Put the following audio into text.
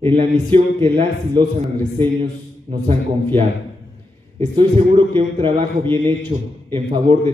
En la misión que las y los sanandreseños nos han confiado. Estoy seguro que un trabajo bien hecho en favor de